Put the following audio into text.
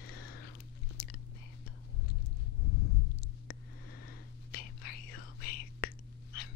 Babe. Babe, are you awake? I'm